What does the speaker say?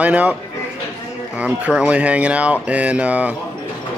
Lineup. I'm currently hanging out in.